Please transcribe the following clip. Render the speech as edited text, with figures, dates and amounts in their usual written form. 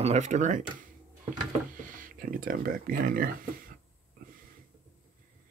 Left and right. Can get that back behind there.